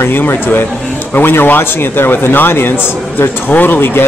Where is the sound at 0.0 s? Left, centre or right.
Left.